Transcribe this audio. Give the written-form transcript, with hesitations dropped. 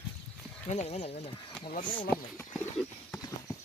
Mendel, mendel, mendel. Ulatma, ulatma.